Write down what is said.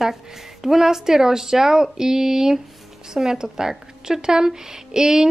Tak, 12 rozdział i w sumie to tak, czytam i